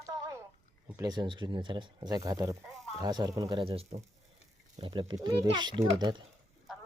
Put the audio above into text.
आपल्या संस्कृतीनुसार असा घास अर्पण करायचा असतो. आपल्या पितृदोष दूर होतात.